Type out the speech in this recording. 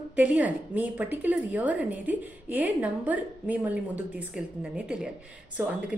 తెలియాలి. మీ particular year అనేది ఏ number మిమ్మల్ని ముందుకు తీసుకెళ్తుందనేది తెలియాలి. సో అందుకని.